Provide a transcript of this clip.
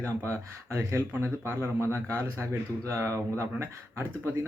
தான்ப்பா, அது ஹெல்ப் பண்ணது பார்லர் அம்மா தான், காரை சாவி எடுத்து கொடுத்தா அவங்க தான் அப்படின்னே. அடுத்து பார்த்தீங்கன்னா.